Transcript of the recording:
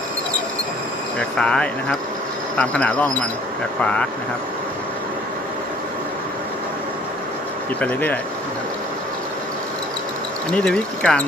แหวกซ้ายนะครับ ตามขนาดร่องมันแหวกขวานะครับ กินไปเรื่อยๆนะครับ อันนี้เป็นวิธีการ